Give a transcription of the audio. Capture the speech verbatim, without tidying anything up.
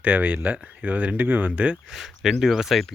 தேவையில்லை. இது வந்து ரெண்டுமே வந்து ரெண்டு விவசாயத்துக்கு.